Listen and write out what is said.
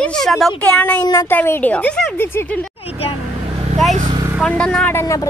അതൊക്കെയാണ് ഇന്നത്തെ വീഡിയോ. ഇത് ശ്രദ്ധിച്ചിട്ടുണ്ട് ഗൈസ്. കൊണ്ടനാടന്നെ.